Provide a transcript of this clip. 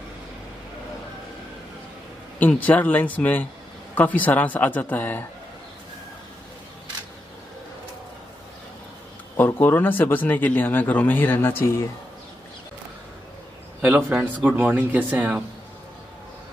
इन चार लाइंस में काफ़ी सारांश आ जाता है। और कोरोना से बचने के लिए हमें घरों में ही रहना चाहिए। Hello friends, good morning, कैसे हैं आप?